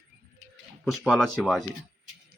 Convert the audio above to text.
Pushpala Shivaji.